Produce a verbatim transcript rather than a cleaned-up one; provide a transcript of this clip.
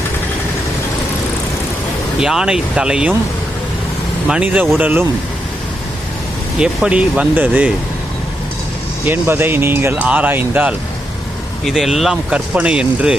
யானை தலையும் மனித உடலும் எப்படி வந்தது என்பதை நீங்கள் ஆராய்ந்தால் இதெல்லாம் கற்பனை என்று.